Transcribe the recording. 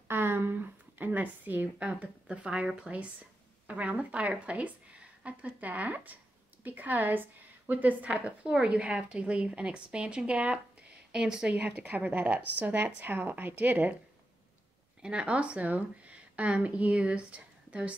And let's see, the fireplace, around the fireplace, I put that because with this type of floor, you have to leave an expansion gap, and so you have to cover that up. So that's how I did it. And I also used those